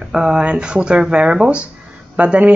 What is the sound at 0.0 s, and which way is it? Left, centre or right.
Speech, centre.